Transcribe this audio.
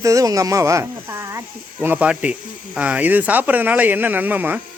அடுத்தது உங்கள் அம்மாவா? உங்கள் பாட்டி. இது சாப்பிட்றதுனால என்ன நன்மைமா?